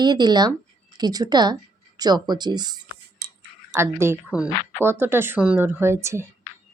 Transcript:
দিয়ে দিলাম কিছুটা চকোচিজ। আর দেখুন কতটা সুন্দর হয়েছে।